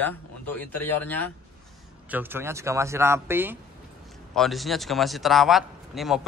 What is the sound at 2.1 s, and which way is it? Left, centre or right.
A man's voice, centre.